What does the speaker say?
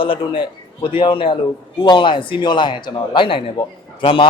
လက်တို့နဲ့ကိုတရားတို့နဲ့အဲ့လိုပူးပေါင်းလိုက်ရင်စီးမျောလိုက်ရင်ကျွန်တော်လိုက်နိုင်တယ်ပေါ့။ Drama.